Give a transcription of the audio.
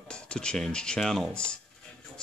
To change channels.